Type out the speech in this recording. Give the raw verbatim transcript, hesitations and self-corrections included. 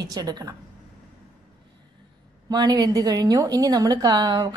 വേവിച്ചെടുക്കണം. മാണി വെന്ത് കഴിഞ്ഞു. ഇനി നമ്മൾ.